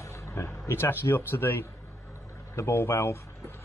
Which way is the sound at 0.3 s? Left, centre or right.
Left.